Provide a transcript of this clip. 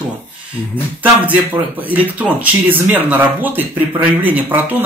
Там, где электрон чрезмерно работает, при проявлении протона